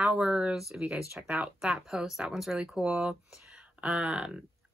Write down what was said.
Hours. If you guys checked out that post, that one's really cool.